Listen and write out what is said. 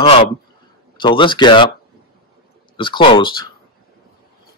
Hub until this gap is closed.